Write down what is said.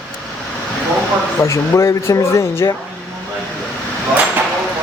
Bak şimdi burayı bir temizleyince.